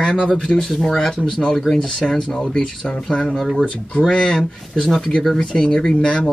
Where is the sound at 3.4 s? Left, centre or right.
Centre.